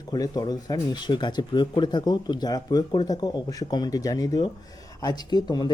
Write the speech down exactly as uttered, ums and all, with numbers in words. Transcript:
খোলে তরল সার নিশ্চয়ই গাছে প্রয়োগ করে থাকো। তো যারা প্রয়োগ করে থাকো অবশ্যই কমেন্টে জানিয়ে দিও। আজকে তোমাদের।